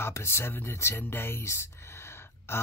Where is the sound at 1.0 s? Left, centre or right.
Left.